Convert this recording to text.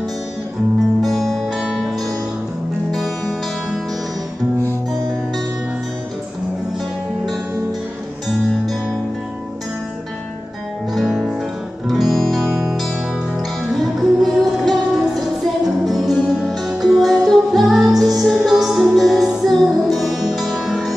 Някой ми открадна сърцето ти, което плачеше нощем несън.